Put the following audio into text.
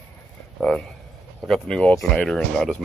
I got the new alternator and I just